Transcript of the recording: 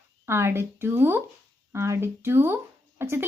Add 2, add 2. ഒച്ചത്തിൽ.